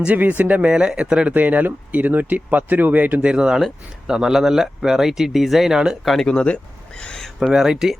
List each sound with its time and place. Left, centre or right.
0.0 s speech: right
0.7 s speech: centre
3.2 s speech: centre
6.1 s speech: centre
6.3 s speech: centre
7.5 s speech: centre